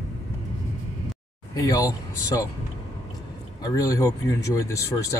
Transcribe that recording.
Hey y'all, so I really hope you enjoyed this first